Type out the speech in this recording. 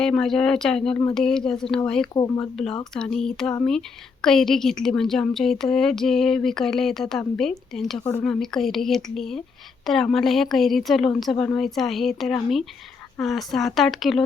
माझ्या चॅनलमध्ये, ज्याचं नाव आहे कोमल ब्लॉग्स. आणि इथं आम्ही कैरी घेतली, म्हणजे आमच्या इथं जे विकायला येतात आंबे त्यांच्याकडून आम्ही कैरी घेतली आहे. तर आम्हाला ह्या कैरीचं लोणचं बनवायचं आहे. तर आम्ही 7-8 किलो.